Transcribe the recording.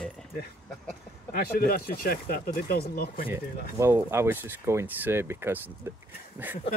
Yeah. I should have actually checked that, but it doesn't lock when you do that. Well, I was just going to say because.